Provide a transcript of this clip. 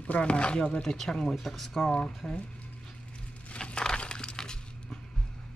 គ្រាន់តែយកវាទៅឆឹងមួយទឹកស្ករ OK។